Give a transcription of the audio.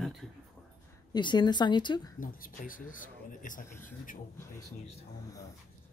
You've seen this on YouTube? No, these places, it's like a huge old place, and you just tell them the.